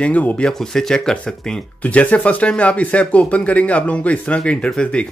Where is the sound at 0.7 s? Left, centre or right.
Centre.